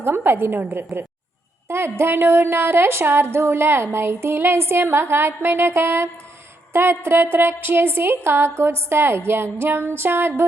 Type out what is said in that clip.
11. தத்தனுர்நரசார்தூல மைதிலஸ்ய மகாத்மனக தத்ர த்ரக்ஷ்யசி காகுத்ஸ்த யஜ்ஞம்.